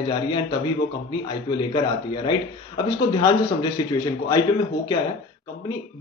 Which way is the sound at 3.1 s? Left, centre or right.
Centre.